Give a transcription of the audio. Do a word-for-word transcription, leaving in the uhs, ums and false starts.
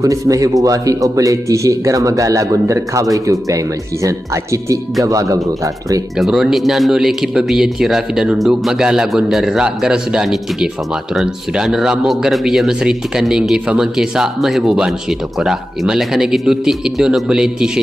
Kunis Mahibubaa fi obboleettii ishee gara magaalaa Gondar kaaba Itoophiyaa imalchiisan. Achitti gabaa gabrootaa ture. Gabroonni naannolee kibba biyyattii irraa fidan hunduu magaalaa Gondar irraa gara Sudaanitti geeffamaa turan. Sudaan irraa immoo gara biyya Masriitti kanneen geeffaman keessaa Mahibubaan ishee tokkodha. Imala kana gidduutti iddoon obboleettii ishee.